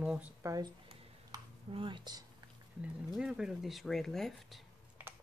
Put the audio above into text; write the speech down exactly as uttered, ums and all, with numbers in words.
More, I suppose. Right, and there's a little bit of this red left.